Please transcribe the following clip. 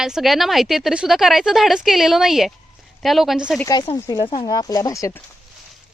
सगळ्यांना माहिती आहे, तरी सुद्धा करायचं धाडस केलेलं नाहीये, त्या लोकांच्यासाठी काय सांगशील सांगा आपल्या भाषेत.